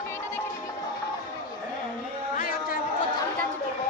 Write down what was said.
আমি যাচ্ছি।